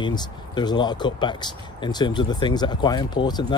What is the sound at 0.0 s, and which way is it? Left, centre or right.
Speech, centre.